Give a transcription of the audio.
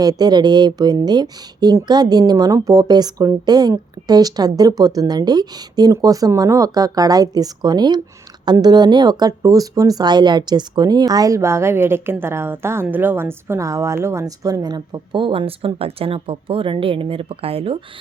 అయితే రెడీ అయిపోయింది. ఇంకా దీన్ని మనం పోపేసుకుంటే టేస్ట్ అద్దరిపోతుందండి. దీనికోసం మనం ఒక కడాయి తీసుకొని అందులోనే ఒక 2 spoons oil add చేసుకొని ఆయిల్ బాగా వేడెక్కిన తర్వాత అందులో 1 స్పూన్ ఆవాలు, 1 స్పూన్ మినపప్పు, 1 స్పూన్ పచ్చెనగపప్పు, 2 ఎండుమిరపకాయలు.